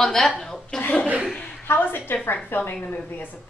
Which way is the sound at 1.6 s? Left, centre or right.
Left.